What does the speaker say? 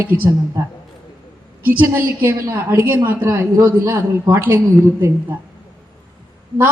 Kitchen ಅಂತ. ಕಿಚನಲ್ಲಿ ಕೇವಲ ಅಡುಗೆ ಮಾತ್ರ ಇರೋದಿಲ್ಲ, ಅದರಲ್ಲಿ ಕ್ವಾಟ್ಲೆನೂ ಇರುತ್ತೆ ಅಂತ. ನಾವು.